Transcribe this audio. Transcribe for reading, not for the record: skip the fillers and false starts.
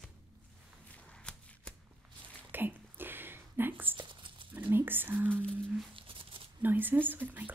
Okay, next I'm going to make some noises with my